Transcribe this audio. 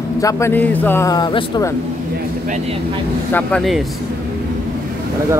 Japanese restaurant. Yeah, Japanese and Thai. Japanese. Gonna go.